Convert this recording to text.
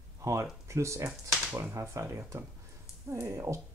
Har +1 på den här färdigheten. Det är